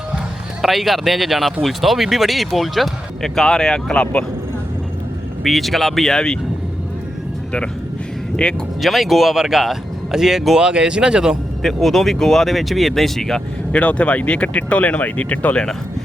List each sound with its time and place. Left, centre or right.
0.6 s speech: centre
5.4 s speech: centre
8.4 s speech: centre
8.8 s speech: centre
11.6 s speech: centre
13.7 s speech: centre